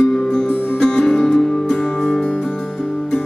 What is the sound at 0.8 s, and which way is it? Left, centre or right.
Music, centre.